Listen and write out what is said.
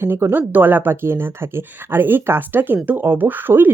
কোনো দলা পাকিয়ে না থাকে। আর এই কাজটা কিন্তু অবশ্যই।